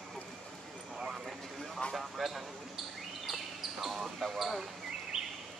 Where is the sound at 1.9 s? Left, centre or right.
Centre.